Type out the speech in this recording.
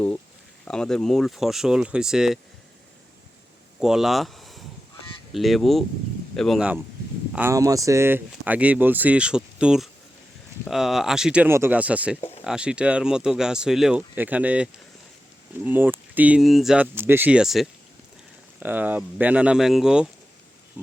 আমাদের মূল ফসল হয়েছে কলা, লেবু এবং আম। আম আছে, আগেই বলছি 70-80টার মতো গাছ আছে। 80টার মতো গাছ হইলেও এখানে মোট 3 জাত বেশি আছে, ব্যানানা ম্যাঙ্গো।